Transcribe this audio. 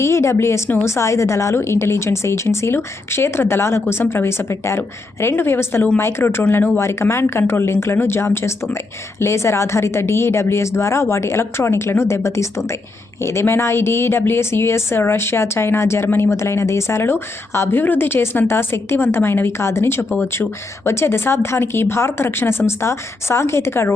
DEWSను సాయుధ దళాలు, ఇంటెలిజెన్స్ ఏజెన్సీలు, క్షేత్ర దళాల కోసం ప్రవేశపెట్టారు. రెండు వ్యవస్థలు మైక్రో డ్రోన్లను, వారి కమాండ్ కంట్రోల్ లింకులను జామ్ చేస్తుంది. లేజర్ ఆధారిత DEWS ద్వారా వాటి ఎలక్ట్రానిక్లను దెబ్బతీస్తుంది. ఏదేమైనా ఈ DEWS US, Russia, China, Germany మొదలైన దేశాలలో అభివృద్ధి చేసినంత శక్తివంతమైనవి కాదని చెప్పవచ్చు. వచ్చే దశాబ్దానికి భారత రక్షణ సంస్థ సాంకేతిక.